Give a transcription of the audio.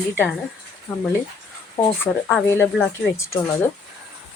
വേണ്ടിയിട്ടാണ് നമ്മൾ offer available ആക്കി വെച്ചിട്ടുള്ളത്.